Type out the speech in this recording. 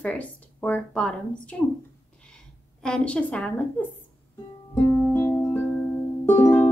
First or bottom string. And it should sound like this.